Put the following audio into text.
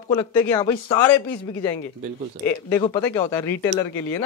आपको लगता है कि हाँ भाई सारे पीस बिक जाएंगे। बिल्कुल सर। देखो पता है क्या होता है रिटेलर के लिए ना।